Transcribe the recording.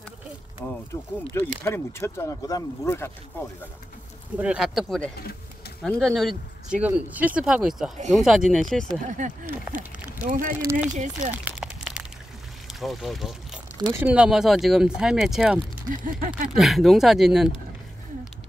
이렇게? 조금 저 이파리 묻혔잖아. 그다음 물을 가득 부어, 여기다가. 물을 가득 뿌려. 완전 우리 지금 실습하고 있어. 농사 짓는 실습. 농사 짓는 실수. 더, 더, 더. 60 넘어서 지금 삶의 체험. 농사 짓는.